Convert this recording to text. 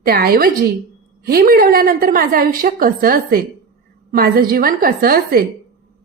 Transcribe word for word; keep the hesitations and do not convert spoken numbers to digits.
त्याऐवजी हे मिळवल्यानंतर माझं आयुष्य कसं असेल, माझं जीवन कसं असेल?